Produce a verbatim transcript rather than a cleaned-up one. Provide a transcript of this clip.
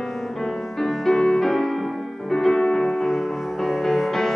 (no speech)